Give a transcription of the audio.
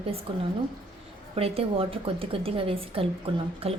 కలిపేసుకున్నాను. ఇప్పుడైతే వాటర్ కొద్ది కొద్దిగా వేసి కలుపుకున్నాం.